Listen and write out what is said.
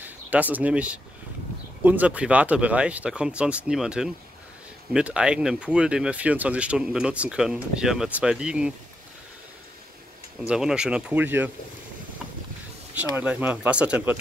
Das ist nämlich unser privater Bereich, da kommt sonst niemand hin. Mit eigenem Pool, den wir 24 Stunden benutzen können. Hier haben wir zwei Liegen. Unser wunderschöner Pool hier. Schauen wir gleich mal, Wassertemperatur.